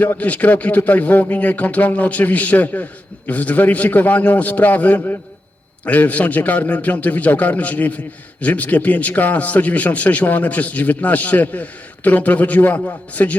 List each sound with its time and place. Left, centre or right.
0.0 s a man's voice: left